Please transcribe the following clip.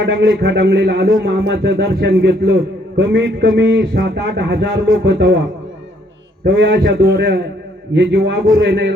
खडांगळी खडांगळीला आलो, मामाचं दर्शन घेतलं. कमीत कमी 7-8 हजार लोक तवा तवा अशा दोऱ्या हे जे वाघूर आहे ना.